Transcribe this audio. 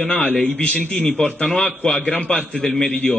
I Picentini portano acqua a gran parte del meridione.